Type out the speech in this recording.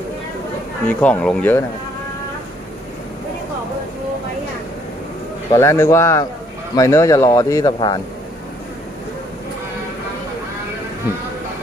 มีของลงเยอะนะครับ ตอนแรกนึกว่าไมเนอร์จะรอที่สะพาน